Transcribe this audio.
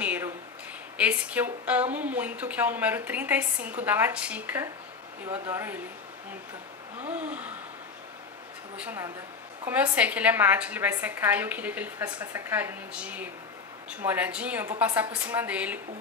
Primeiro, esse que eu amo muito, que é o número 35 da Latika. Eu adoro ele, muito. Sou apaixonada. Como eu sei que ele é mate, ele vai secar e eu queria que ele ficasse com essa carinha de molhadinho, eu vou passar por cima dele o